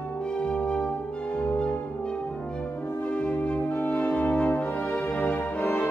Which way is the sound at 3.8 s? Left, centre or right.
Left.